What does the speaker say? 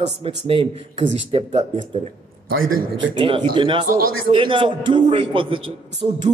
Smith's name because he stepped up yesterday. No, he did. He did. So do